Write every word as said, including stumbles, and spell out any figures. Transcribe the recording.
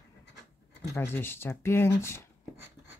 dwadzieścia pięć.